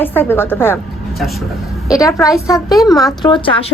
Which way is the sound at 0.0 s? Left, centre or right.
Centre.